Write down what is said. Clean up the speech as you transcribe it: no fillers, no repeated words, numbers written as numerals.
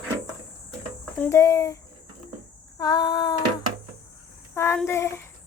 안 돼. 아, 안 돼.